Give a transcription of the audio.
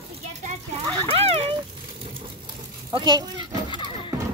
To get that down. Hi. Okay.